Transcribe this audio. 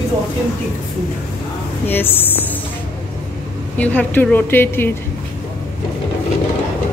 Authentic food. Yes. You have to rotate it.